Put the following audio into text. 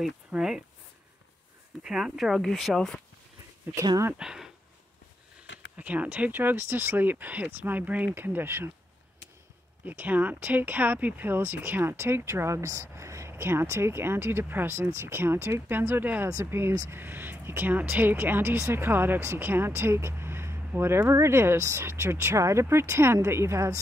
Right? You can't drug yourself. You can't. I can't take drugs to sleep. It's my brain condition. You can't take happy pills. You can't take drugs. You can't take antidepressants. You can't take benzodiazepines. You can't take antipsychotics. You can't take whatever it is to try to pretend that you've had